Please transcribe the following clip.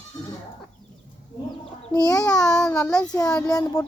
நீ ஏன் நல்ல விஷயம் இல்லையான்னு போட்டு.